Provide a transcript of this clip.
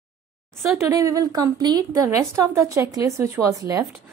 So today we will complete the rest of the checklist which was left.